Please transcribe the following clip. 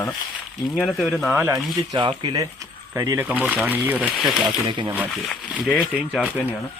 ഇങ്ങനത്തെ ഒരു 4-5 ചാക്കിലെ കരിയില കമ്പോസ്റ്റാണ് ഈ ഒരൊറ്റ ചാക്കിലേക്ക് ഞാൻ മാറ്റിയത്. ഇതേ സെയിം ചാക്ക് തന്നെയാണ്.